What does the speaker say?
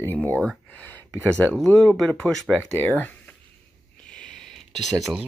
Anymore, because that little bit of pushback there just adds a